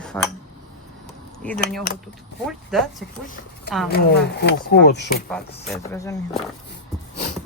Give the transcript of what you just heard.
І до нього тут пульт, да? Це пульт? А, Ну, ага. код, щоб. Все, зрозуміло.